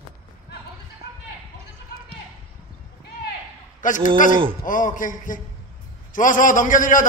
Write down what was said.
끝까지, 끝까지. 오. 오케이, 오케이. 좋아, 좋아. 넘겨드려.